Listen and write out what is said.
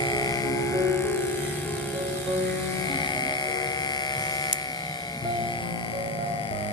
(no speech)